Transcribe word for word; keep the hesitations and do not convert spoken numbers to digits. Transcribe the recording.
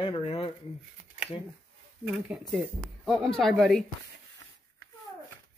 Battery on it. And see? No, I can't see it. Oh, I'm sorry, buddy.